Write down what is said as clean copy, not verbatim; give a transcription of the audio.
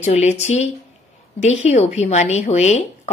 চলেছি দেহি অভিমানী হয়ে।